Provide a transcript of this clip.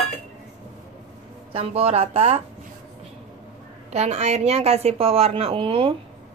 Campur rata. Dan airnya kasih pewarna ungu.